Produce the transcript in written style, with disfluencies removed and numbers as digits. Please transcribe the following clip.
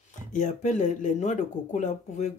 Et après, les noix de coco, là, vous pouvez